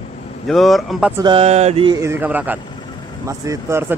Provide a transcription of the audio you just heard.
Jalur 4 sudah diizinkan berangkat. Masih tersedia.